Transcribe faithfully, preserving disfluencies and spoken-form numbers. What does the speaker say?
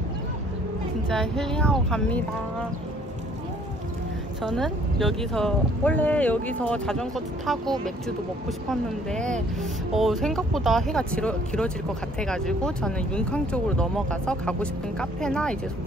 진짜 힐링하고 갑니다. 저는 여기서 원래 여기서 자전거도 타고 맥주도 먹고 싶었는데 어, 생각보다 해가 길어, 길어질 것 같아가지고 저는 융캉 쪽으로 넘어가서 가고 싶은 카페나 이제.